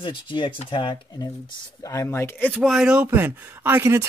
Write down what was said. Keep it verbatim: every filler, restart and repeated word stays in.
Its G X attack, and it's, I'm like, it's wide open. I can attack.